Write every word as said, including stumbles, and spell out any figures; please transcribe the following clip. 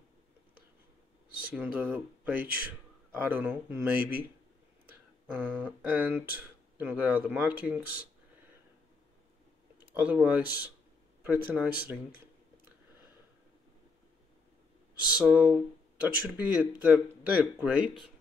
See on the page, I don't know, maybe. Uh, and you know, there are the markings. Otherwise, pretty nice ring. So that should be it. They're, they're great.